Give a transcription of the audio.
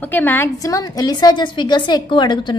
Okay, maximum Lissajous figures ఎక్కువ అడుగుతున్నారు.